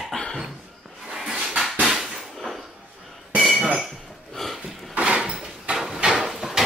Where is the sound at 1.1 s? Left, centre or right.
Centre.